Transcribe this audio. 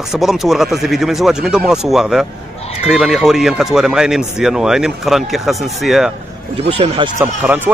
Xseɣ bu ad awem-ṣewwareɣ aṭas di vidéo, minzi wa ǧi min d awem ɣa ṣewwareɣ da. Taqriban iḥuriyen qa twaram ɣa yini meẓẓyan waha, yini meqqran ki xasen ssiha. Wa ǧi bu ca n ḥajet tameqqrant.